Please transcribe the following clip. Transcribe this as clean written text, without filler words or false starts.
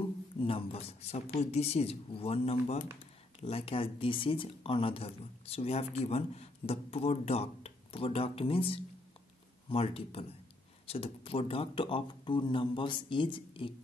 Numbers. Suppose this is one number, like as this is another one. So we have given the product. Product means multiply. So the product of two numbers is